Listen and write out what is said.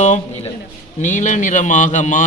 நீல நிறமாக.